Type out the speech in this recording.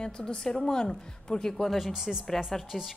Do ser humano, porque quando a gente se expressa artisticamente,